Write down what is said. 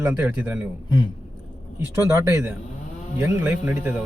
ಇಲ್ಲ ಅಂತ ಹೇಳ್ತಿದ್ರ ನೀವು. ಇಷ್ಟೊಂದು ಆಟ ಇದೆ, ಹೆಂಗ್ ಲೈಫ್ ನಡೀತದೆ?